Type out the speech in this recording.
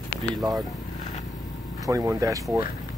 Vlog 21-4.